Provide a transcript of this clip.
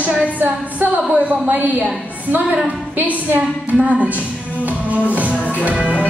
Приглашается Солобоева Мария с номером «Песня на ночь».